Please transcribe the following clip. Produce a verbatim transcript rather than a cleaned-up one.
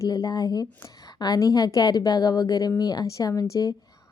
आहे. आणि ह्या कॅरी बॅगा वगैरे मी अशा म्हणजे.